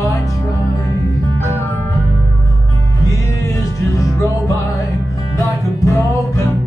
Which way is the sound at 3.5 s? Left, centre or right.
Left.